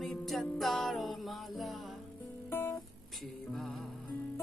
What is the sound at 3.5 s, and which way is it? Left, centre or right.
Music, centre.